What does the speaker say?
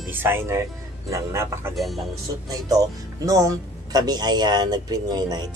Designer ng napakagandang suit na ito nung kami ay nag-premiere night.